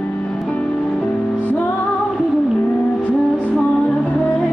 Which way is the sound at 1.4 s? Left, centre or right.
Left.